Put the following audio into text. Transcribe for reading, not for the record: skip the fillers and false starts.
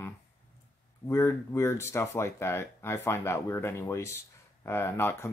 Weird, weird stuff like that. I find that weird anyways. Not